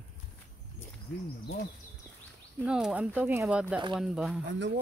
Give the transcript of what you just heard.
Bring the moss. No, I'm talking about that one ba. And the